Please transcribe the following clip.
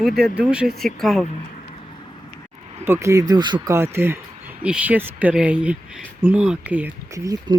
Буде дуже цікаво. Поки йду шукати іще спіреї, маки як квітнуть.